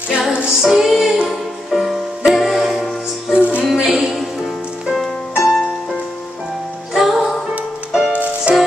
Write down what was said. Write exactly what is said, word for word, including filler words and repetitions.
Just sit next to me. Don't.